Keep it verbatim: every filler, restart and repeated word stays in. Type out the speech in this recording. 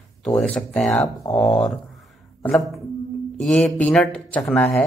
तो देख सकते हैं आप। और मतलब ये पीनट चखना है।